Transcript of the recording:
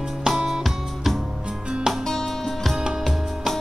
(no speech)